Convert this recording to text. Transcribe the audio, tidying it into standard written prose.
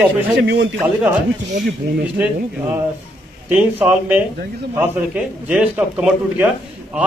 Operation चालू रहा है। पिछले 3 साल में खास करके जैश का कमर टूट गया।